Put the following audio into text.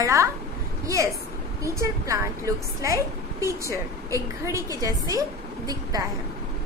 Yes, pitcher plant looks like pitcher, एक घड़ी के जैसे दिखता है।